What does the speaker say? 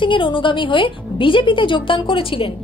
সিং এর অনুগামী হয়ে বিজেপিতে যোগদান করেছিলেন।